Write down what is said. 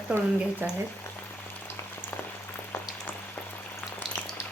तळून घ्यायच्या आहेत.